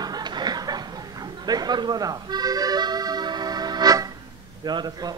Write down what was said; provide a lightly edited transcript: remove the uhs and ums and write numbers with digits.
Denkt mal drüber nach. Ja, das war